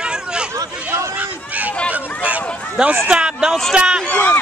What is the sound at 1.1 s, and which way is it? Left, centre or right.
Speech, right.